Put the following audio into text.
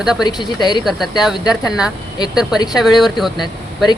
परीक्षेची तयारी करतात त्या विद्यार्थ्यांना एकतर परीक्षा वेळेवरती होत नाहीत.